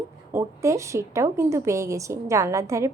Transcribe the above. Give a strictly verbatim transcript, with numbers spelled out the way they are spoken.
উঠতে সিটটাও কিন্তু পেয়ে গেছি জানলার ধারে।